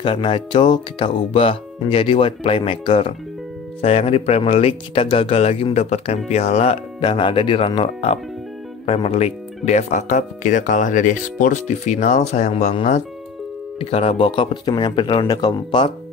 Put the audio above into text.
Garnacho kita ubah menjadi wide playmaker. Sayangnya di Premier League kita gagal lagi mendapatkan piala dan ada di runner up Premier League. Di FA Cup kita kalah dari Spurs di final, sayang banget. Di Carabao Cup itu cuma nyampe ronde keempat.